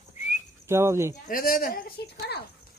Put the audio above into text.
চ বাবলি। এ দে, দে। সিট করাও।